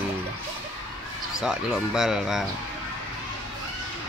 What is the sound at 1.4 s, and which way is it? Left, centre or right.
Speech, centre.